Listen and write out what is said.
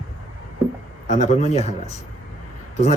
A na pewno nie Helles. To znaczy,